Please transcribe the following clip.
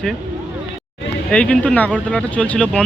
এই কিন্তু নাগরদোলাটা চলছিল।